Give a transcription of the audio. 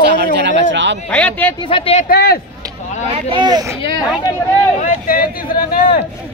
हर जना बच रहा भैया 33 है, 33 33 रन है।